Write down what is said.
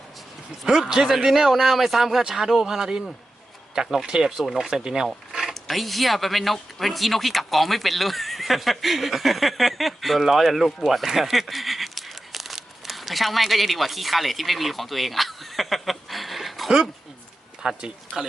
ฮึบคิดเซนติเนลหน้าไม่ซ้ำครับชาโดพาลาดิน จากนกเทพสู่นกเซนติเนล เฮ้ยเฮียมันเป็นนกเป็นขี้นกที่กลับกองไม่เป็นเลย โดนล้อยันลูกบวช ช่างแม่งก็ยังดีกว่าขี้คาเลตที่ไม่มีของตัวเองอ่ะ ฮึบทาจิ คาเล